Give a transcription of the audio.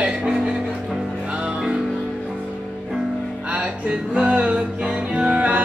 I could look in your